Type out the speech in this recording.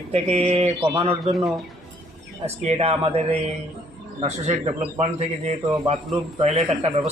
এটাকে কমানোর জন্য আজকে এটা আমাদের এই নসরত শেখ ডেভেলপমেন্ট থেকে যেহেতু বাথরুম টয়লেট একটা ব্যবস্থা।